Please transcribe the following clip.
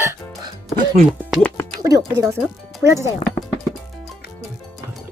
이거, 우와. 어디요? 어디 넣었어요? 보여주세요.